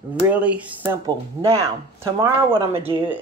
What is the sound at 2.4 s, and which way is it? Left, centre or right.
Speech, right.